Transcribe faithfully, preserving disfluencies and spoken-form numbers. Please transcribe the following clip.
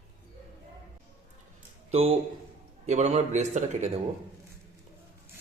তো এবার আমরা ব্রেস্তাটা কেটে নেব।